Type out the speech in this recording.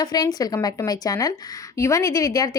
Friends, welcome back to my channel. Yuva Nidhi ವಿದ್ಯಾರ್ಥಿ.